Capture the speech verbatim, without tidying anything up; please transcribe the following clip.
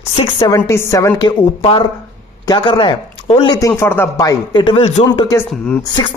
Six seventy seven के ऊपर क्या करना है? Only thing for the buying, it will zoom to के सिक्स।